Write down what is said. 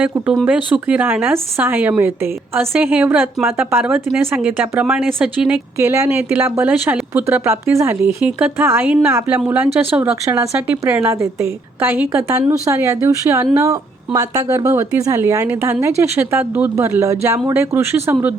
कुटुंबे सुखी राहण्यास सहाय्य मिळते. असे हे व्रत माता पार्वतीने सांगितल्याप्रमाणे सचीने केल्याने तिला बलशाली पुत्रप्राप्ती झाली. ही कथा आईंना आपल्या मुलांच्या संरक्षणासाठी प्रेरणा देते. काही कथांनुसार या दिवशी अन्न माता गर्भवती झाली आणि धान्याच्या शेतात दूध भरलं, ज्यामुळे कृषी समृद्धी.